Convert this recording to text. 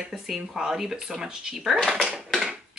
Like the same quality, but so much cheaper.